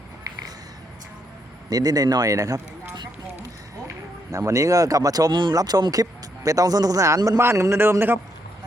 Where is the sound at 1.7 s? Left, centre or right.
Right.